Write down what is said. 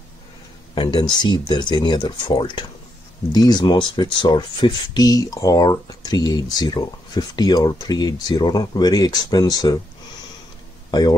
and then see if there's any other fault. These MOSFETs are 50R380. 50R380, not very expensive. I